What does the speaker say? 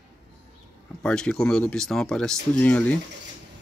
A parte que comeu do pistão aparece tudinho ali.